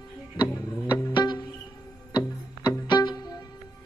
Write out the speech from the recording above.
(no speech)